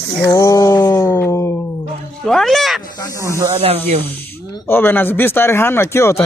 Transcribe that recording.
ओ। ओ भेनाजु, बिस्तारै खानु न, के हो त?